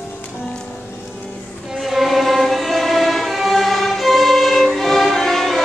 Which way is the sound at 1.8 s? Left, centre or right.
Centre.